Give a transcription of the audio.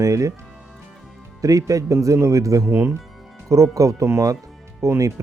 Милі, 3,5 бензиновий двигун, коробка автомат, повний.